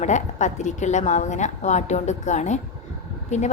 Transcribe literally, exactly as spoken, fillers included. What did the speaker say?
നമ്മുടെ പത്തിരിക്കുള്ള മാവ് ഇങ്ങനെ വാട്ടിക്കൊണ്ട് നിൽക്കുകയാണ്. പിന്നെ.